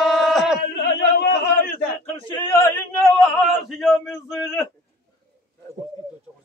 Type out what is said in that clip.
لا يا وعايز قرشي يا إنا وعايز يا مزيل.